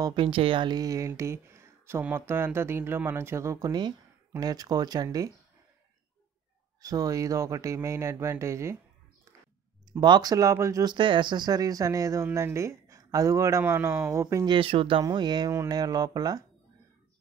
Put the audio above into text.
Open చేయాలి ఏంటి, so మొత్తం అంతా దీంట్లో మనం చదువుకుని నేర్చుకోవచ్చండి. సో ఇది ఒకటి main advantage. Box లోపల చూస్తే అసెసరీస్ అనేది ఉందండి. అది కూడా మనం ఓపెన్ చేసి చూద్దాము ఏమి ఉన్నాయో లోపల.